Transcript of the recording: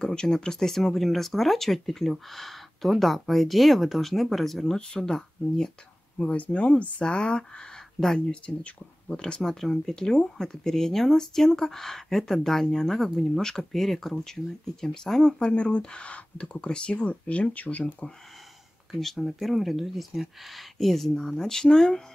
Перекрученная. Просто если мы будем разворачивать петлю, то да, по идее вы должны бы развернуть сюда. Нет, мы возьмем за дальнюю стеночку. Вот рассматриваем петлю, это передняя у нас стенка, это дальняя, она как бы немножко перекручена и тем самым формирует вот такую красивую жемчужинку. Конечно, на первом ряду здесь у меня изнаночная.